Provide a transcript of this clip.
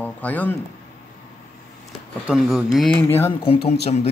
과연 어떤 그 유의미한 공통점들이.